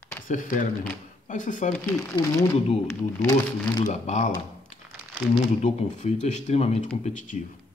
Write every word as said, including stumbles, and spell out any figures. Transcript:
Você é fera, meu irmão. Mas você sabe que o mundo do, do doce, o mundo da bala, o mundo do confeito é extremamente competitivo.